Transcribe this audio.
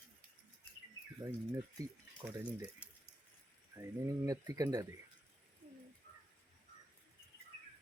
ഇതാ ഇങ്ങെത്തി കുടലിന്റെ. അതിനെ ഇങ്ങെത്തിക്കണ്ടേ അത്.